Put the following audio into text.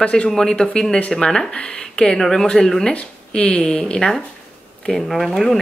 Paséis un bonito fin de semana, que nos vemos el lunes y nada, que nos vemos el lunes.